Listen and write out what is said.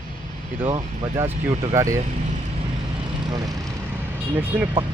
ಇದು ಬಜಾಜ್ ಕ್ಯೂಟ್ ಗಾಡಿ ನೋಡಿ. ಇನ್ನೆಷ್ಟು ದಿನಕ್ಕೆ ಪಕ್ಕ.